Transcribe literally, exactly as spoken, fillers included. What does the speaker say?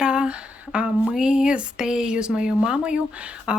Ми з Теєю, з моєю мамою,